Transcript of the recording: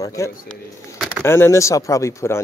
Market. And then this I'll probably put on.